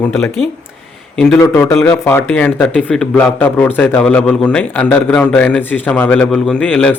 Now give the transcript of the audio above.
గుంటలకి. ఇందులో టోటల్గా 40 and 30 feet black top roads అయితే అవైలబుల్గా ఉన్నాయి. Under ground drainage system అవైలబుల్గా ఉంది.